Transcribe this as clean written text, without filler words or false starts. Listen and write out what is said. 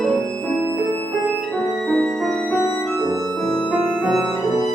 (no speech)